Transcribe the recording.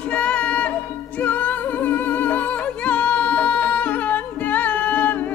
که جوینده.